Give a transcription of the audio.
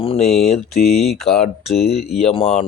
நீர், தீ, காற்று, இயமானம்.